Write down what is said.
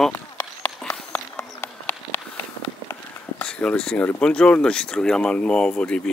Signore e signori, buongiorno, ci troviamo al nuovo di via.